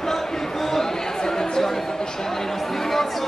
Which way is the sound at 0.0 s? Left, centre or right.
Centre.